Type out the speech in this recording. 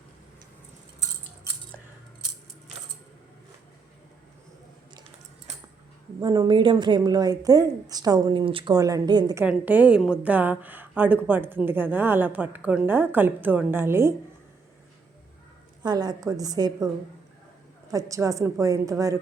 మనం మీడియం ఫ్లేమ్లో అయితే స్టవ్ని ఉంచుకోవాలండి, ఎందుకంటే ఈ ముద్ద అడుగు పడుతుంది కదా, అలా పట్టకుండా కలుపుతూ ఉండాలి. అలా కొద్దిసేపు పచ్చివాసన పోయేంత వరకు.